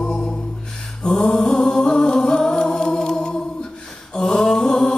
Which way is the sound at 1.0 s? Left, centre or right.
Centre.